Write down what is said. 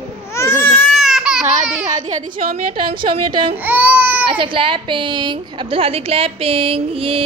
Hadi, Hadi, Hadi, show me your tongue, show me your tongue. अच्छा, clapping, Abdul Hadi clapping. ये।